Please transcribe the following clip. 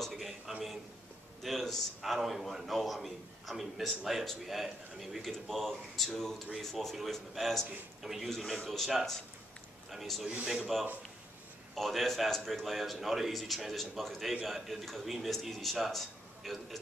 Of the game. I mean, I don't even want to know how many missed layups we had. I mean, we get the ball 2, 3, 4 feet away from the basket, and we usually make those shots. I mean, so you think about all their fast break layups and all the easy transition buckets they got is because we missed easy shots. It's